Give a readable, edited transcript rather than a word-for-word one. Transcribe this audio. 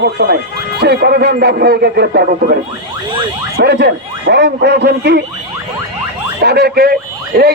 সমস্যা নাই। সেই কতজন ব্যবসায়ীকে গ্রেপ্তার করতে পেরেছেন? বরং করেছেন কি, তাদেরকে এই।